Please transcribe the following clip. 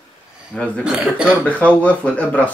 قصدك الدكتور بخوف والإبرة.